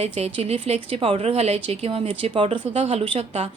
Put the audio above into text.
Chilli फ्लेक्सची powder घालायची किंवा मिरची पावडरसुद्धा घालू शकता.